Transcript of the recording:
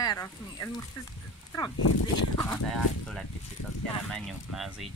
Elrakni, ez most ez tragédia. Na de állj föl egy picit, az gyere, menjünk, mert ez így.